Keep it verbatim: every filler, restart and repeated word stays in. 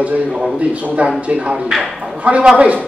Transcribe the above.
这个皇帝苏丹兼哈利法，啊，哈利法废除。